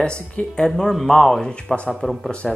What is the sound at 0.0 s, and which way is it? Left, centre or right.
Speech, centre.